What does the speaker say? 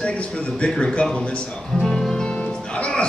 Seconds for the bickering couple in this song. It's not us.